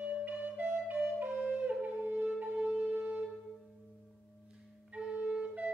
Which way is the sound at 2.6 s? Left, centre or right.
Right.